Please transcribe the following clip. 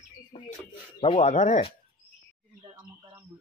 बाबू आधार है?